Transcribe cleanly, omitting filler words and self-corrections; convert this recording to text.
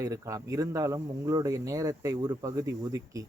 இருக்கலாம். இருந்தாலும் உங்களுடைய நேரத்தை ஒரு பகுதி ஒதுக்கி.